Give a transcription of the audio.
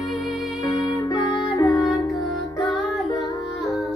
Simpanan kekayaan.